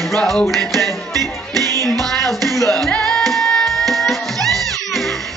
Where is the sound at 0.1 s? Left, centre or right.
Centre.